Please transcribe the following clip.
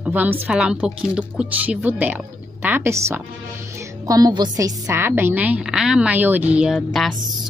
Vamos falar um pouquinho do cultivo dela, tá, pessoal? Como vocês sabem, né, a maioria das